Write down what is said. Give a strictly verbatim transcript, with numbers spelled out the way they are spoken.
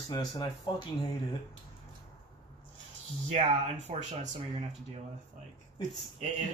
And I fucking hate it. Yeah, unfortunately, it's something you're gonna have to deal with. Like, It's it,